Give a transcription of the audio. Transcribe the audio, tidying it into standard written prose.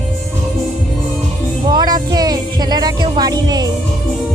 বর আছে, ছেলেরা কেউ বাড়ি নেই।